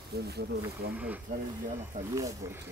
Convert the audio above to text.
Entonces nosotros lo que vamos a buscar es ya la salida, porque